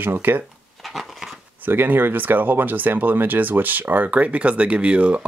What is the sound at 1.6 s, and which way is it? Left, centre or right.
Speech, right.